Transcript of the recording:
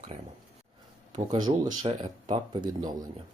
Окремо. Покажу лише етапи відновлення.